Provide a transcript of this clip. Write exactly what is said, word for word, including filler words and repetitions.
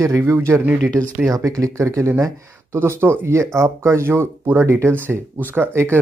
Review journey details पे यहाँ पे क्लिक करके लेना है। तो दोस्तों ये आपका जो पूरा डिटेल्स है उसका एक।